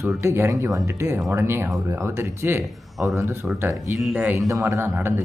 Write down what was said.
சொல்லிட்டு இறங்கி வந்துட்டு உடனே அவர் அவதரித்து அவர் வந்து சொல்லிட்டார், இல்லை இந்த மாதிரி தான் நடந்துச்சு.